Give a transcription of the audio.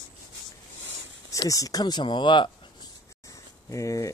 しかし神様は、